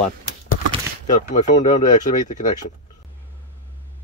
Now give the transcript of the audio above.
On. Gotta put my phone down to actually make the connection.